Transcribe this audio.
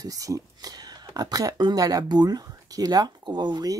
Ceci. Après, on a la boule qui est là, qu'on va ouvrir.